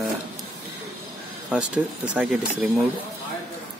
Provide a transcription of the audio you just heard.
First the socket is removed.